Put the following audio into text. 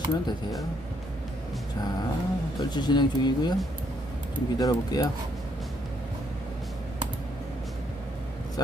하시면 되세요. 자, 설치 진행 중이고요. 좀 기다려 볼게요.